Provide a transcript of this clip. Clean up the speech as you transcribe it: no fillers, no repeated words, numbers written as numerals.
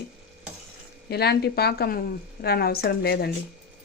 ఎలాంటి పాకం రాని అవసరం లేదండి.